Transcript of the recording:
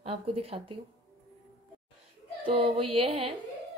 आपको दिखाती हूँ। तो वो ये है।